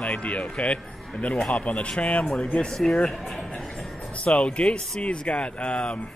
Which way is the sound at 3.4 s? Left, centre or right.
Centre.